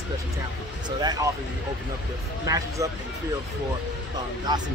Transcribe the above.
Special talent. So that obviously opened up the matches up in the field for Dawson.